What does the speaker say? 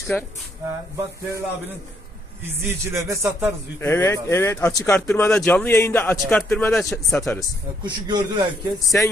Çıkar. Ha, bak Celal abinin izleyicilerine satarız. Evet, açık arttırmada, canlı yayında açık arttırmada satarız. Ha, kuşu gördü herkes. Sen.